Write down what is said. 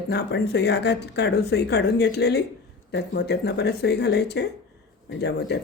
आपण सुई आगात काढून, सुई काढून घेतलेली, त्यात मोत्यातनं परत सुई घालायची. म्हणजे मोत्यात.